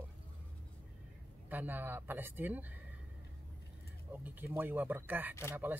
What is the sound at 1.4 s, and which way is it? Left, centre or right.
Speech, centre.